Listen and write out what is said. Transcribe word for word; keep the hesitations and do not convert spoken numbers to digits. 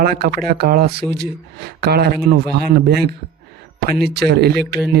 કાળા કપડાં, કાળા શૂઝ, કાળા રંગનું વાહન, bag, furniture, electronic.